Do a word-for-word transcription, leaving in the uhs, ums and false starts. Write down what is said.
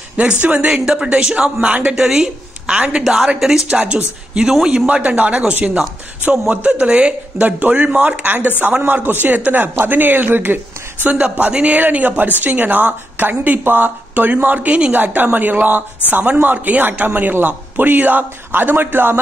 Next வந்து interpretation of mandatory and directory statutes இதுவும் இம்பார்ட்டண்டான கொஸ்டின் தான். ஸோ மொத்தத்திலே இந்த twelve mark and seven mark question எத்தனை? பதினேழு இருக்கு. ஸோ இந்த பதினேழை நீங்க படிச்சிட்டீங்கன்னா கண்டிப்பா டுவெல் மார்க்கையும் நீங்க அட்டன் பண்ணிடலாம், செவன் மார்க்கையும் அட்டன் பண்ணிடலாம். புரியுதா? அது மட்டும் இல்லாம.